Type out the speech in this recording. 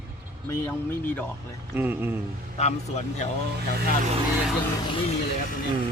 ยังไม่มีดอกเลย อืมอืม ตามสวนแถวแถวท่าหลวงนี่ยังไม่มีเลยครับตรงนี้ อืม